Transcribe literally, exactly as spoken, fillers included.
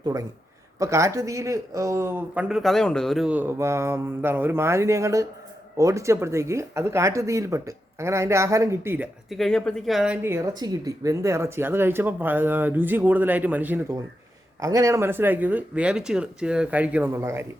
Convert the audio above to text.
തുടങ്ങി. അപ്പോൾ കാട്ടുതീയിൽ പണ്ടൊരു കഥയുണ്ട്. ഒരു എന്താണ്, ഒരു മാനിനെ അങ്ങോട്ട് ഓടിച്ചപ്പോഴത്തേക്ക് അത് കാട്ടുതീയിൽപ്പെട്ട് അങ്ങനെ അതിന്റെ ആഹാരം കിട്ടിയില്ല. കിട്ടി കഴിഞ്ഞപ്പോഴത്തേക്ക് അതിന്റെ ഇറച്ചി കിട്ടി, വെന്ത ഇറച്ചി. അത് കഴിച്ചപ്പോൾ രുചി കൂടുതലായിട്ട് മനുഷ്യന് തോന്നി. അങ്ങനെയാണ് മനസ്സിലാക്കിയത് വേവിച്ച് കഴിക്കണം എന്നുള്ള കാര്യം.